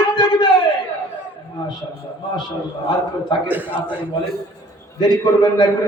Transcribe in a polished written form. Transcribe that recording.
দেখবে। মাশাআল্লাহ মাশাআল্লাহ। আর কেউ থাকে তাড়াতাড়ি বলেন, দেরি করবেন না।